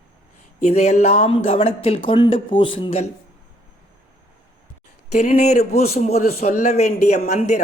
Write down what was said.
இதையெல்லாம் கவனத்தில் கொண்டு பூசுங்கள். திருநீறு பூசும்போது சொல்ல வேண்டிய மந்திரம்.